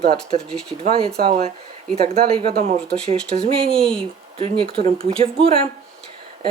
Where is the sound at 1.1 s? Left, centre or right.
Right.